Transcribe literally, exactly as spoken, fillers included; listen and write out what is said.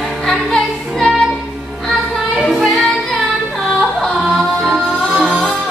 And I said as I ran down the hall.